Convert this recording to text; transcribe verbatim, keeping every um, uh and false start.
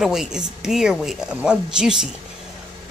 Weight. It's beer weight. I'm, I'm juicy.